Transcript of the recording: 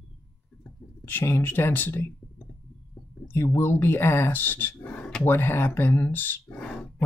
Change density. You will be asked what happens.